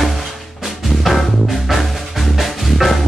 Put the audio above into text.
(no speech)